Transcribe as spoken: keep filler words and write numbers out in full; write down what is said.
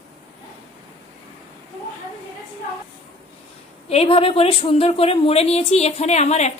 এইভাবে করে সুন্দর করে মুড়ে নিয়েছি। এখানে আমার একটা।